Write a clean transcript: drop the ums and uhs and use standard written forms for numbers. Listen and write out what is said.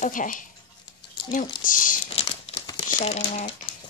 Okay. Note. Shouting mark.